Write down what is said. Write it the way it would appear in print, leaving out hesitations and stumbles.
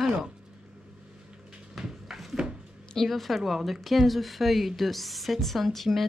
Alors, il va falloir de 15 feuilles de 7 cm.